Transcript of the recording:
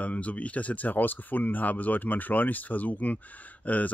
So wie ich das jetzt herausgefunden habe, sollte man schleunigst versuchen,